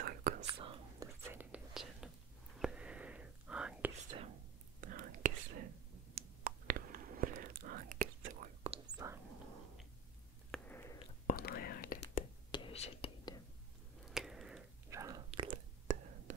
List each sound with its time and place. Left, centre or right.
0.0 s whispering: right
0.5 s whispering: centre
4.7 s whispering: right; by 9.2 s centre
10.5 s a sound: centre
11.0 s whispering: left
12.4 s whispering: centre
14.0 s a sound: centre
15.0 s whispering: centre
15.4 s whispering: right